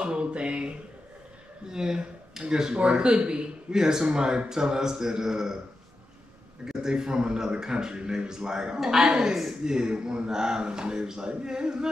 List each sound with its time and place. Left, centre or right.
0.0 s speech: right
1.7 s speech: centre
6.6 s speech: centre
8.7 s speech: centre